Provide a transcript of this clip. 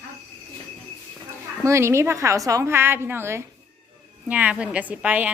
มื้อนี้มีผ้าขาวสองผ้าพี่น้องเอ้ย ย่าเพิ่นก็สิไป